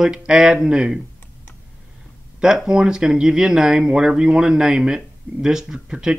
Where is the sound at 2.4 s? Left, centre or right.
Centre.